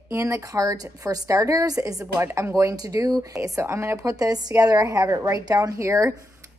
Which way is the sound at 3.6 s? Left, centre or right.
Right.